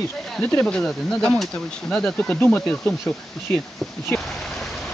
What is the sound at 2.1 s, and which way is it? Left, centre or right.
Speech, centre.